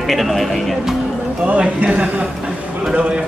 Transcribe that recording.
Dan lain-lainnya. Oh iya.